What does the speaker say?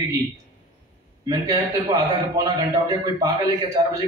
की। मैंने कहा यार तेरे को आधा पौना घंटा हो गया, कोई पागल है क्या 4 बजे?